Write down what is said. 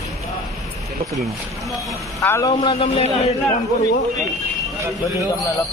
હાલો, હમણાં તમને ફોન કરું હો. બધી તમને.